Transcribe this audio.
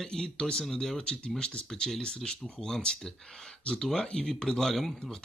И той се надява, че тима ще спечели срещу холандците. Затова и ви предлагам в